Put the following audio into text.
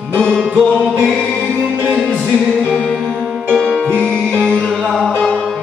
Nun kong ding min zir tir la.